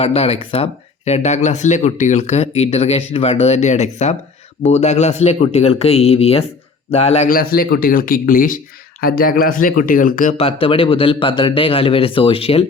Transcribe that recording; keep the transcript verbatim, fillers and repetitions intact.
വണ്ണാണ് exam. രണ്ടാം ക്ലാസ്സിലെ കുട്ടികൾക്ക് ഇന്റഗ്രേഷൻ വണ്ണ് തന്നെയാണ് എക്സാം. മൂന്നാം ക്ലാസ്സിലെ കുട്ടികൾക്ക് E V S, നാലാം ക്ലാസ്സിലെ കുട്ടികൾക്ക് ഇംഗ്ലീഷ്, അഞ്ചാം ക്ലാസ്സിലെ കുട്ടികൾക്ക് പത്ത് മണി മുതൽ പന്ത്രണ്ടേ കാല് വരെ സോഷ്യൽ.